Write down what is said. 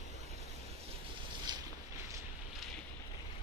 (no speech)